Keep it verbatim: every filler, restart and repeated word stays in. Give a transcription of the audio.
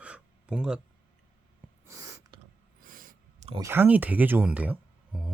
뭔가 어, 향이 되게 좋은데요?